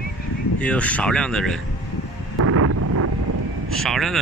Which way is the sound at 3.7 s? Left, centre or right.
Centre.